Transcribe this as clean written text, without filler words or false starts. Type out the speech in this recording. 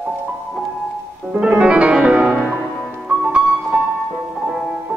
(no speech)